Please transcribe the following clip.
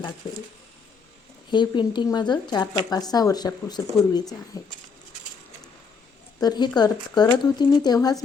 दाखवेल. हे पेंटिंग माझं 4-5-6 वर्षापूर्वीचं आहे. तर हे करत होती मी तेव्हाच.